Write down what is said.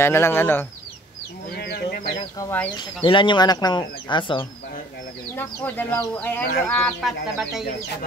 Kaya na lang ano. Mura lang naman ang kawayan sa Ilan yung anak ng aso? Nako, dalawa, ay ano, apat, namatay yung.